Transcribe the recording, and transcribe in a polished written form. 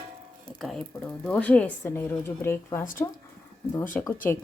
ఇక ఇప్పుడు దోశ వేస్తున్నా ఈరోజు బ్రేక్ఫాస్ట్. దోశకు చట్నీ.